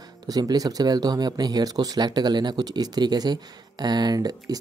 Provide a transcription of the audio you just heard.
तो सिंपली सबसे पहले तो हमें अपने हेयर्स को सिलेक्ट कर लेना कुछ इस तरीके से एंड इस।